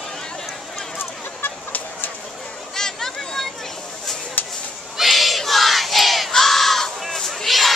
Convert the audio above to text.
The number one team. We want it all. We are.